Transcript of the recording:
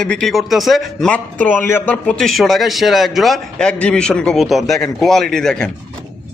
বিক্রি করতেছে মাত্র অনলি আপনার 2500 টাকায় সেরা এক জোড়া এক্সিবিশন কবুতর। দেখেন কোয়ালিটি দেখেন।